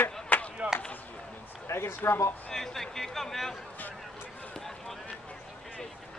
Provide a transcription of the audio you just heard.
Hey, get his ground ball.